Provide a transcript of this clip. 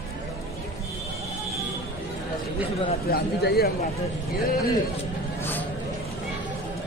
सुबह सुबह आते हैं, आप भी जाइए, हम आते हैं।